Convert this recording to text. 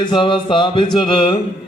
സഭ സ്ഥാപിച്ചത്.